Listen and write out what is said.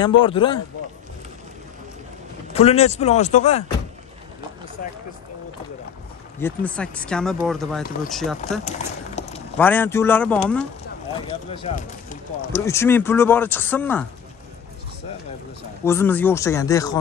Ham bordir, a? Puli nechi pul, Hoji tog'a? 78 o'tib beramiz. 78 kami bor deb aytib o'tishyapti. Variant yo'llari bormi? Ha, gaplashamiz. Bir 3000 puli bori chiqsinmi? Chiqsa gaplashamiz. O'zimizga o'xshagan dehqon.